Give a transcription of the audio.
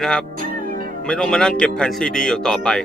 นะครับ ไม่ต้องมานั่งเก็บแผ่นซีดีอีกต่อไป